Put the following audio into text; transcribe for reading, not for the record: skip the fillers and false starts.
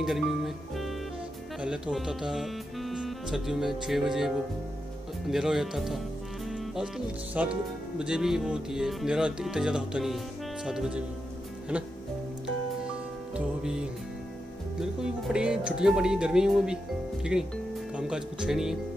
गर्मियों में। पहले तो होता था सर्दियों में 6 बजे वो अंधेरा हो जाता था, आजकल 7 बजे भी वो होती है, अंधेरा इतना ज़्यादा होता नहीं है 7 बजे भी, है ना। तो अभी मेरे को भी वो पड़ी है, छुट्टियाँ पड़ी है, गर्मी हूँ अभी, ठीक है नहीं, काम काज कुछ है नहीं है।